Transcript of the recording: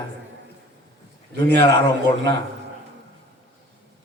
দুনিয়ার আড়ম্বর না।